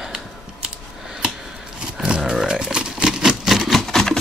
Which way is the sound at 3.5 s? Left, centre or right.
Centre.